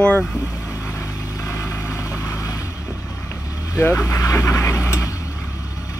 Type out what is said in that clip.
More. Yep.